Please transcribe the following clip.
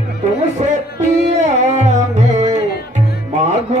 तुमसे पिया मैं मांगू।